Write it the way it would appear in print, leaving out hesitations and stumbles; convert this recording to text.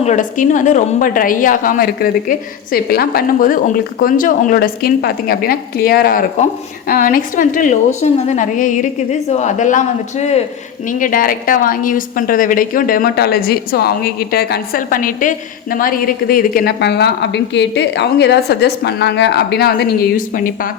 உங்களோட ஸ்கின் வந்து ரொம்ப ட்ரை ஆகாமல் இருக்கிறதுக்கு. ஸோ இப்படிலாம் பண்ணும்போது உங்களுக்கு கொஞ்சம் உங்களோட ஸ்கின் பார்த்திங்க அப்படின்னா கிளியராக இருக்கும். நெக்ஸ்ட் வந்துட்டு லோஷன் வந்து நிறைய இருக்குது. ஸோ அதெல்லாம் வந்துட்டு நீங்கள் டைரெக்டாக வாங்கி யூஸ் பண்ணுறதை விடைக்கும் டெர்மட்டாலஜி, ஸோ அவங்கக்கிட்ட கன்சல்ட் பண்ணிவிட்டு இந்த மாதிரி இருக்குது, இதுக்கு என்ன பண்ணலாம் அப்படின்னு கேட்டு அவங்க ஏதாவது சஜஸ்ட் பண்ணாங்க அப்படின்னா வந்து நீங்கள் யூஸ் பண்ணி பார்க்கலாம்.